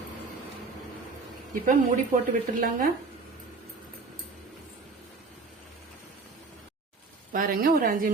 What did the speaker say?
இப்போ மூடி போட்டு விட்டுடலாங்க. பாருங்க, ஒரு 5